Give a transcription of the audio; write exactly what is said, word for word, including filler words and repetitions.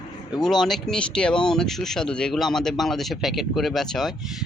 এগুলো অনেক মিষ্টি এবং অনেক সুস্বাদু, যেগুলো আমাদের বাংলাদেশে প্যাকেট করে বেচা হয়।